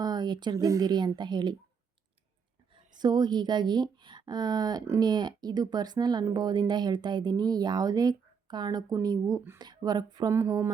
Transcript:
ಎಚ್ಚರದಿಂದಿರಿ ಅಂತ ಹೇಳಿ. ಸೊ ಹೀಗಾಗಿ ಇದು ಪರ್ಸ್ನಲ್ ಅನುಭವದಿಂದ ಹೇಳ್ತಾ ಇದ್ದೀನಿ, ಯಾವುದೇ ಕಾರಣಕ್ಕೂ ನೀವು work from home.